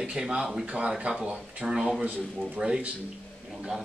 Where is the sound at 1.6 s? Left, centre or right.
Centre.